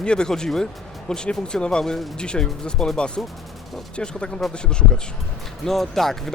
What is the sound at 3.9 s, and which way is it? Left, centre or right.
Speech, centre.